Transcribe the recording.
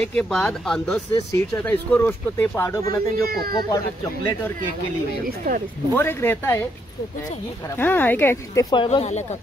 के बाद अंदर से सीड्स आता है, इसको रोस्ट करते हैं, पाउडर बनाते हैं, जो cocoa powder chocolate और केक के लिए यूज होता है। और एक रहता है ये खराब। हा, हे काय ते फळ बघ.